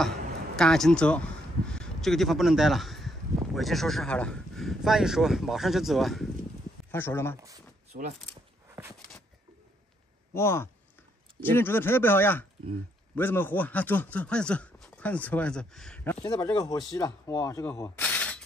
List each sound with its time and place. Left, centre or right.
0.6 s a man's voice: centre
7.9 s speech: right
10.3 s speech: centre